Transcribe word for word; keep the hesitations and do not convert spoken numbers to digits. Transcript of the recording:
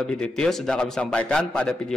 Lebih detail sudah kami sampaikan pada video.